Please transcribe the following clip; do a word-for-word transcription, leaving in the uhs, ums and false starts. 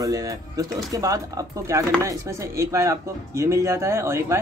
लेना है। दोस्तों उसके बाद आपको क्या करना है, इसमें से एक वायर आपको ये मिल जाता है और एक वायर।